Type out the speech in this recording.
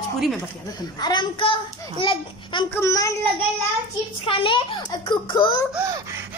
भोजपुरी में बतिया दो तुम। और हमको मन लगेला चिप्स खाने कुकू।